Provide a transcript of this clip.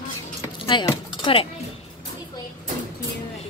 はい、これ。